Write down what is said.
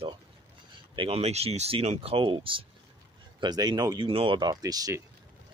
Though. They gonna make sure you see them codes, because they know you know about this shit.